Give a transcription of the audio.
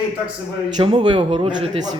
Так себе Чому ви огороджуєтесь?